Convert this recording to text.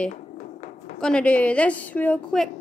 Gonna do this real quick.